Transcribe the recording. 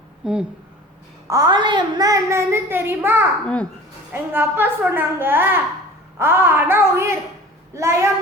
ம். ஆலயம்னா என்னன்னு தெரியுமா? ம். எங்க அப்பா சொன்னாங்க, ஆனா உயிர், லயம்.